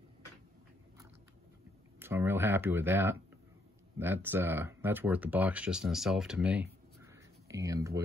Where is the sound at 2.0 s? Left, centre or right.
Centre.